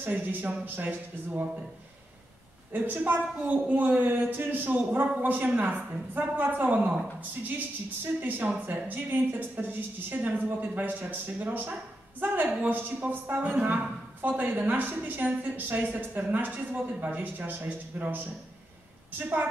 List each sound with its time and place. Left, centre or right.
0.0 s speech: right
2.7 s a man's voice: right